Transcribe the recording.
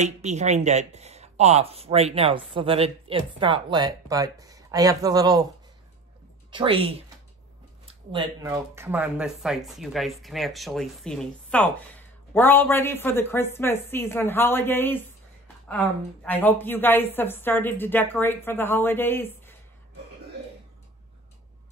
Behind it off right now so that it's not lit, but I have the little tree lit, and I'll come on this side so you guys can actually see me. So we're all ready for the Christmas season holidays. I hope you guys have started to decorate for the holidays.